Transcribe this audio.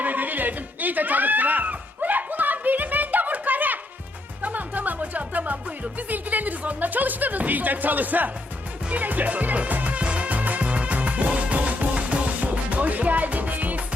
Ödevi verdim. İyice çalışsın ha. Bırak ulan beni mendebur karı. Tamam tamam hocam, tamam buyurun. Biz ilgileniriz onunla, çalıştırırız biz onu. İyice çalış ha. Güle güle güle. Hoş geldiniz.